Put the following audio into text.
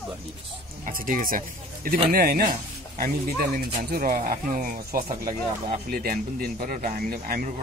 गरिदिनुहोस्। अच्छा, ठिकै छ। यति भन्दै होइन, हामी बिदा लिन चाहन्छु र आफ्नो स्वास्थ्यको लागि अब आफूले ध्यान पनि दिनु पर्यो र हामीले हाम्रो।